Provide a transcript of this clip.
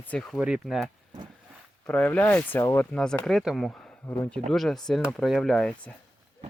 Цих хворіб не проявляється, а от на закритому ґрунті дуже сильно проявляється.